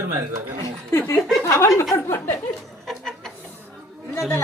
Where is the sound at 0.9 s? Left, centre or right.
Left.